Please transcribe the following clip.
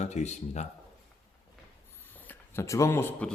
되어 있습니다. 자, 주방 모습부터.